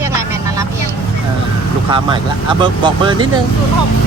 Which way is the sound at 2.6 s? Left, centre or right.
Centre.